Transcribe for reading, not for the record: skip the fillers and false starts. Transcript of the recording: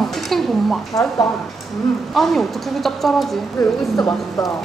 치킨 존맛. 맛있다. 아니 어떻게 이렇게 짭짤하지? 근데 여기 진짜 맛있다.